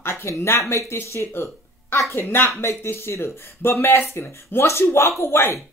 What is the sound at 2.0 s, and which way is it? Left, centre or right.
Speech, left.